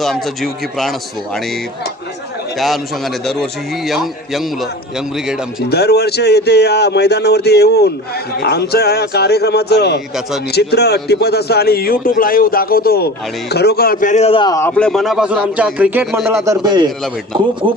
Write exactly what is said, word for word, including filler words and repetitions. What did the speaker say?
आमचा जीव की प्राण असतो आणि त्या अनुषंगाने दरवर्षी ही यंग यंग मुलं, यंग ब्रिगेड आमची दरवर्षी येथे या मैदानावरती येऊन आमचं या कार्यक्रमाचं आणि त्याचं नियोजन चित्र टिपत असतं आणि युट्यूब लाईव्ह दाखवतो. आणि- खरोखर प्यारे दादा, आपल्या मनापासून आमच्या क्रिकेट मंडळातर्फे खूप खूप.